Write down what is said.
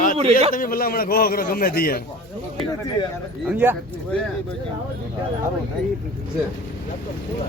તમે ભલા હમણાં ગો કરો ગમે તે. સમજ્યા?